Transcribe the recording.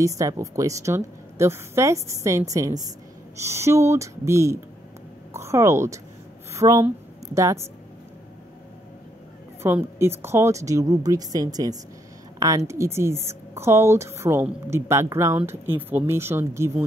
This type of question, the first sentence should be culled from it's called the rubric sentence, and it is called from the background information given.